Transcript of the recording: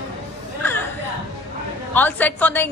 All set for the.